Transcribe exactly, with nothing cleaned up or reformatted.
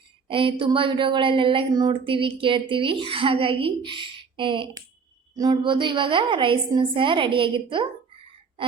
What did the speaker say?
ತುಂಬ ವಿಡಿಯೋಗಳಲ್ಲೆಲ್ಲ ನೋಡ್ತೀವಿ, ಕೇಳ್ತೀವಿ. ಹಾಗಾಗಿ ನೋಡ್ಬೋದು, ಇವಾಗ ರೈಸ್ನು ಸಹ ರೆಡಿಯಾಗಿತ್ತು.